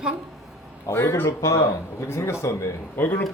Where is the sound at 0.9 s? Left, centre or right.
Left.